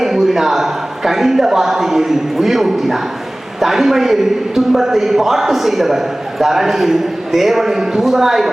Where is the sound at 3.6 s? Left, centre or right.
Centre.